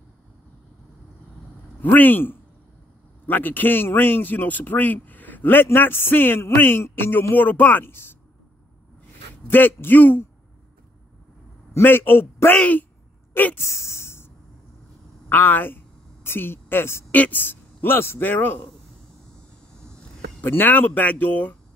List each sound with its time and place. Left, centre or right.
1.8 s a man's voice: left
9.5 s a man's voice: left
11.8 s a man's voice: left
12.5 s speech: left
13.6 s a sound: left
15.2 s a man's voice: left
17.1 s a man's voice: left
20.4 s speech: left